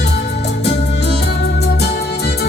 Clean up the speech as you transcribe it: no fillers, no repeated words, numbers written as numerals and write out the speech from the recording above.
(no speech)